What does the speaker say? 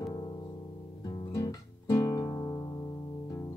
(no speech)